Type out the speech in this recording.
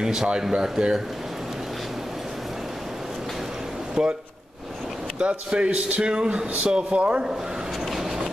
He's hiding back there. But that's phase 2 so far.